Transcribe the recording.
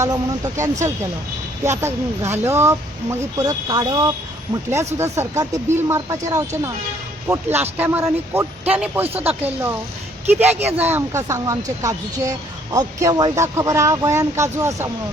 जालो म्हणून तो कॅन्सल केलो. ते आतां घालप मागीर परत काडप म्हटल्यार सुद्दां सरकार ते बील मारपाचें रावचें ना. लास्ट टायमार आनी कोट्यांनी पयसो दाखयल्लो. कित्याक हें जाय आमकां सांगू? आमचे काजूचे अख्खे वर्ल्डाक खबर आहा गोंयान काजू आसा म्हणून.